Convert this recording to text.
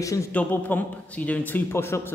Double pump, so you're doing two push-ups.